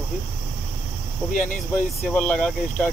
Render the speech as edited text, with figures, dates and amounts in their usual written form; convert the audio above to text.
फिर वो भी अनीस भाई सेवल लगा के स्टार्ट।